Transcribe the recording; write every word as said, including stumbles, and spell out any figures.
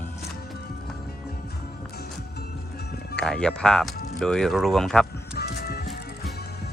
กายภาพโดยรวมครับ